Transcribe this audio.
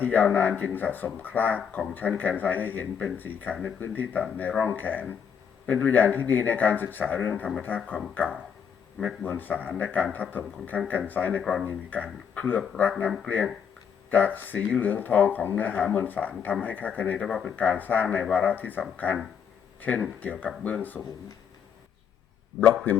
ที่ยาวนานจึงสะสมคราบของชั้นแคลไซต์ให้เห็นเป็นสีขาวในพื้นที่ต่ำในร่องแขน เป็นตัวอย่างที่ดีในการศึกษาเรื่องธรรมชาติความเก่า เม็ดมวลสารและการทับถมของชั้นแคลไซต์ในกรณีมีการเคลือบรักน้ำเกลี้ยง จากสีเหลืองทองของเนื้อหามวลสารทำให้คาดคะเนได้ว่าเป็นการสร้างในวาระที่สำคัญ เช่นเกี่ยวกับเบื้องสูง บล็อกพิมพ์